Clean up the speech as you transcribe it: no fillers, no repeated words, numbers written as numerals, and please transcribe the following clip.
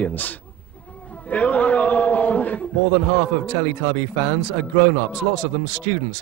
Hello. More than half of Teletubby fans are grown-ups, lots of them students.